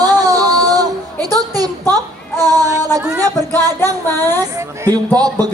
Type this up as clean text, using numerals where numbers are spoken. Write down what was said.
Oh, itu tim pop lagunya Bergadang, Mas. Tim pop.